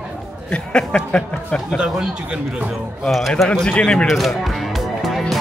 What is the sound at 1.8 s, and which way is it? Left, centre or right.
Speech, centre.